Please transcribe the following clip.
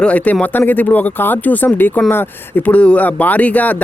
అయితే మొత్తానికైతే ఇప్పుడు ఒక కార్ చూసాం ఢీకొన్న ఇప్పుడు భారీగా.